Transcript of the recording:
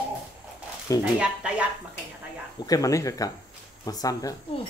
Dayat, dayat makanya dayat. Okey, manis kakak. Masam tak?